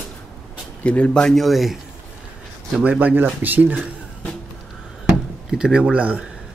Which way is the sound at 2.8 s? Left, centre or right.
Right.